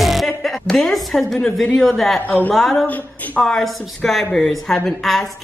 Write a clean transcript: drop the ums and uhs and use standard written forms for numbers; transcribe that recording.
This has been a video that a lot of our subscribers have been asking.